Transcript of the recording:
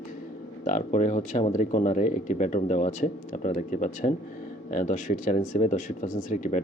তারপরে হচ্ছে আমাদের এই কর্নারে একটি বেডরুম দেওয়া আছে, আপনারা দেখতে পাচ্ছেন 10 fit 4 inch by 10 fit 5 ইঞ্চির একটি।